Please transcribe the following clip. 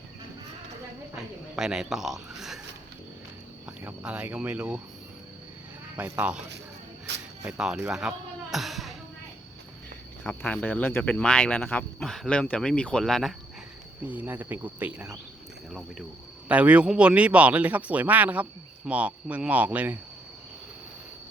ไปไหนต่อ ไปครับอะไรก็ไม่รู้ ไปต่อ ไปต่อดีกว่าครับ ครับทางเดินเริ่มจะเป็นไม้อีกแล้วนะครับ เริ่มจะไม่มีคนแล้วนะ นี่น่าจะเป็นกุฏินะครับ เดี๋ยวลองไปดู แต่วิวข้างบนนี่บอกได้เลยครับ สวยมากนะครับ หมอกเมืองหมอกเลยเนี่ย